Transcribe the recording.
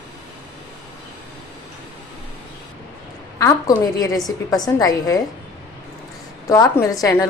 आपको मेरी ये रेसिपी पसंद आई है तो आप मेरे चैनल।